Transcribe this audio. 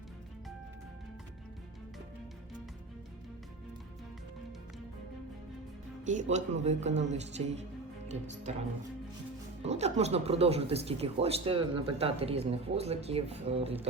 І от ми виконали ще й лівосторонню. Ну, так можна продовжувати скільки хочете, наплітати різних вузликів для